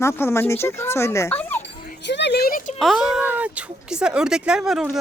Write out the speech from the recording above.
Ne yapalım anneciğim? Söyle. Anne, şurada leylek gibi bir şey var. Aa, çok güzel ördekler var orada.